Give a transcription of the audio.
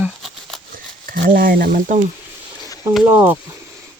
ขาลายน่ะมันต้องลอก